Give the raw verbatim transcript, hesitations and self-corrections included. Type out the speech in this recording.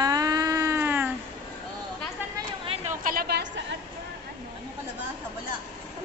Ah. Nasaan na yung ano, kalabasa at ano? Anong kalabasa? Wala.